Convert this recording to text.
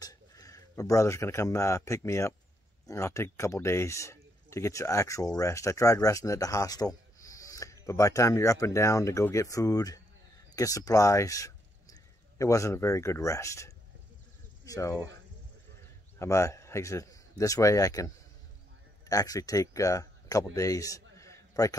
My brother's going to come pick me up, and I'll take a couple days to get your actual rest. I tried resting at the hostel, but by the time you're up and down to go get food, get supplies, it wasn't a very good rest. So, like I said, this way I can actually take a couple days, probably.